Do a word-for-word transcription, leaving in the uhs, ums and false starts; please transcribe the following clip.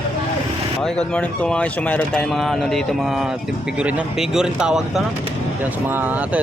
Okay, good morning to mga guys. So mayroon tayong mga ano dito, mga figurine, no? Figurine tawag ito, no? Yan sa mga ato.